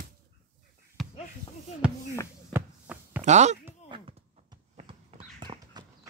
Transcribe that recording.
Hein?